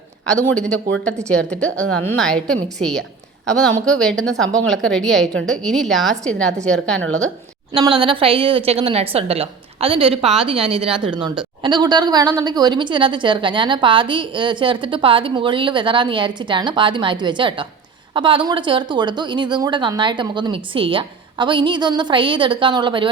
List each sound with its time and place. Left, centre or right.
1.3 s a woman's voice: centre
7.7 s a woman's voice: right